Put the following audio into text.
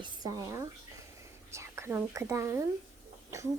있어요. 자, 그럼 그 다음 두